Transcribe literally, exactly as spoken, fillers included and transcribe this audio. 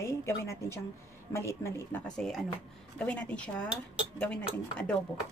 Gawin natin siyang maliit-maliit na kasi ano, gawin natin siya, gawin natin adobo.